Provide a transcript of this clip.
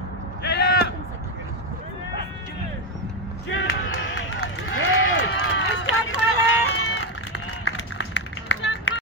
Yeah! Nice job, Carter!